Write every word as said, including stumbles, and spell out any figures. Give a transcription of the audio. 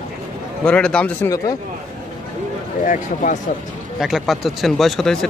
বড় ভাইটার দাম চাচ্ছেন কত? একশো পাঁচ। এক লাখ পাঁচ চাচ্ছেন। বয়স কত হয়েছে?